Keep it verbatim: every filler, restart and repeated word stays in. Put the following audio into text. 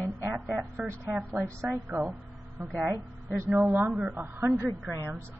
And at that first half-life cycle, okay, there's no longer a hundred grams.